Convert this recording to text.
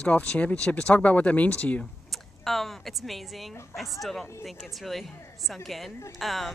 Golf Championship. Just talk about what that means to you. It's amazing. I still don't think it's really sunk in.